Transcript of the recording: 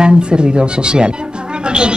Gran servidor social. Porque.